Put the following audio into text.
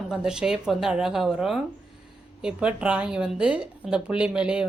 நமக்கு அந்த ஷேப் வந்து அழகாக வரும். இப்போ ட்ராயிங் வந்து அந்த புள்ளி மேலேயே.